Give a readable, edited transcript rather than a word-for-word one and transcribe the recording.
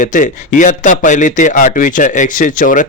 येथे इयत्ता पहिली ते आठवीच्या 174.